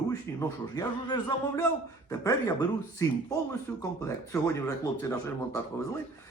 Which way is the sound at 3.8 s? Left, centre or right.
Centre.